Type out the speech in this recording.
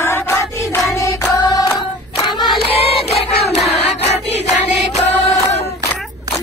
कति जानेको, आमाले देखाउन कति जानेको।